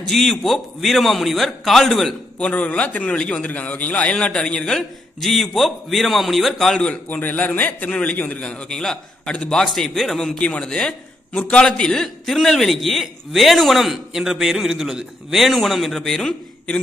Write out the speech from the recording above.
G U Pope, Veeramamunivar, Caldwell போன்றவர்களாம் திருநெல்வேலிக்கு வந்திருக்காங்க. ஓகேங்களா? அயல்நாட்டு அறிஞர்கள் ஜியு போப், வீரமாமுனிவர், கால்டுவெல் போன்ற எல்லாருமே திருநெல்வேலிக்கு வந்திருக்காங்க. ஓகேங்களா? அடுத்து பாக்ஸ் டைப் ரொம்ப முக்கியமானது. முற்காலத்தில் திருநெல்வேலிக்கு வேணுவனம் என்ற பெயரும் இருந்துள்ளது. வேணுவனம் என்ற பெயரும்.